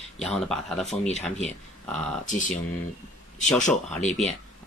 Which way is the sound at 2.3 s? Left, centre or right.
Left.